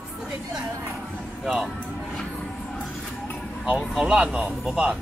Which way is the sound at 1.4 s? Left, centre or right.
Centre.